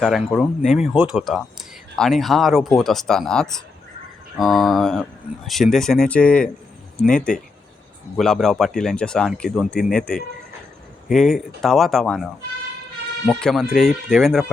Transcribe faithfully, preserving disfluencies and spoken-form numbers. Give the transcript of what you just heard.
अधिकाऱ्यांकडून नेहमी होत होता. आणि हा आरोप होत असतानाच शिंदे सेनेचे नेते गुलाबराव पाटील यांच्यासह आणखी दोन तीन नेते हे तावातावानं मुख्यमंत्री देवेंद्र.